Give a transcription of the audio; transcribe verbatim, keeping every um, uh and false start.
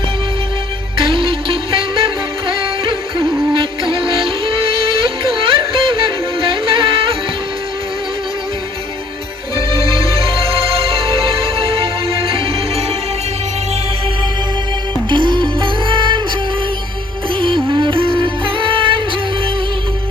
కలికితనము కోరుకున్న కలలే కాంతి వందనాలు. దీపాంజలి, ప్రేమ రూపాంజలి.